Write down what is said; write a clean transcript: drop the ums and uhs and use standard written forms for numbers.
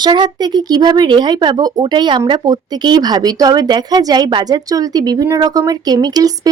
মশার হাত থেকে কিভাবে রেহাই পাবো ওটাই আমরা প্রত্যেকেই ভাবি। তবে দেখা যায় বাজার চলতি বিভিন্ন রকমের কেমিক্যাল স্প্রে।